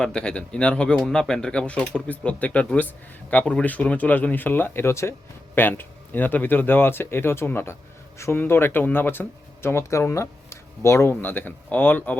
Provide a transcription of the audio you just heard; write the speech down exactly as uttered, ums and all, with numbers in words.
দেখাই দেন। ইনার হবে ওন্না, প্যান্টের কাপড় সহ ফোর পিস। প্রত্যেকটা ড্রেস কাপড় বিডি শোরুমে চলে আসবেন ইনশাল্লাহ। এটা হচ্ছে প্যান্ট, ইনারটা ভিতরে দেওয়া আছে। এটা হচ্ছে ওন্নাটা, সুন্দর একটা ওন্না পাচ্ছেন, চমৎকার ওন্না, বড় ওন্না দেখেন অল।